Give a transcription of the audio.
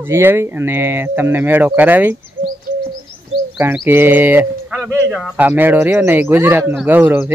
જઈ આવી અને તમને મેળો કરાવી, કારણ કે આ મેળો રહ્યો ને એ ગુજરાતનું ગૌરવ છે.